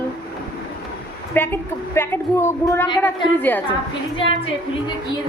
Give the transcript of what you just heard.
Packet packet গুঁড়ো লঙ্কাটা ফ্রিজে আছে। ফ্রিজে আছে, ফ্রিজে গিয়ে।